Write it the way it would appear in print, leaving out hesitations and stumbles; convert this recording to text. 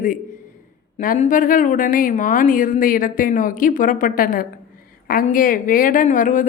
நண்பர்கள் உடனே மான் இருந்த இடத்தை நோக்கி புறப்பட்டனர். அங்கே வேடன் வருவது.